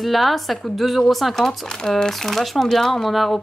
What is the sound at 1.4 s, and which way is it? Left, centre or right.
Speech, centre.